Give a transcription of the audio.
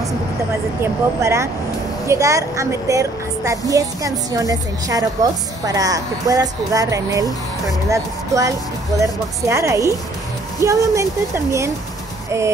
Un poquito más de tiempo para llegar a meter hasta 10 canciones en Shadowbox para que puedas jugar en el realidad virtual y poder boxear ahí. Y obviamente también.